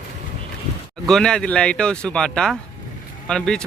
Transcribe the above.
గొనే అది light house మాట. మన బీచ్.